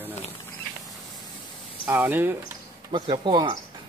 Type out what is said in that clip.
อันนี้ มะเขือพวงอ่ะ